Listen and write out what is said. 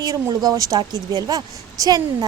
ನೀರು ಮುಳುಗೋವಷ್ಟು ಹಾಕಿದ್ವಿ ಅಲ್ವಾ, ಚೆನ್ನಾಗಿ.